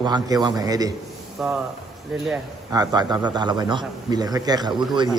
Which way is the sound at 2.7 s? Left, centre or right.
Centre.